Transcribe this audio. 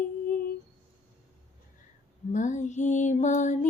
మహిమ.